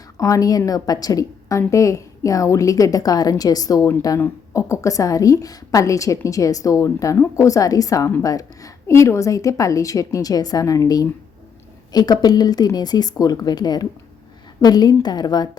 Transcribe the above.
Onion పచ్చడి అంటే ఉల్లిగడ్డ కారం చేస్తూ ఉంటాను. ఒక్కొక్కసారి పల్లీ చట్నీ చేస్తూ ఉంటాను, ఒక్కోసారి సాంబార్. ఈరోజైతే పల్లీ చట్నీ చేశానండి. ఇక పిల్లలు తినేసి స్కూల్కి వెళ్ళారు. వెళ్ళిన తర్వాత.